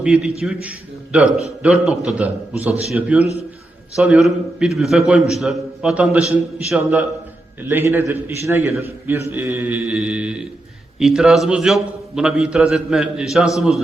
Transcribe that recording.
1, 2, 3, 4. 4 noktada bu satışı yapıyoruz. Sanıyorum bir büfe koymuşlar. Vatandaşın inşallah lehinedir, işine gelir. Bir itirazımız yok. Buna bir itiraz etme şansımız yok.